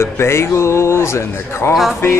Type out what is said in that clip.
The bagels and the coffee.